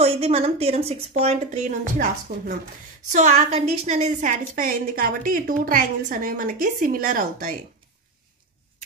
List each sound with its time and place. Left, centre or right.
0.0 s a woman's voice: right